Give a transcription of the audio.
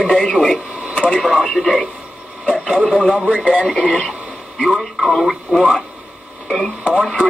Days a week, 24 hours a day. That telephone number again is U.S. code 1-843.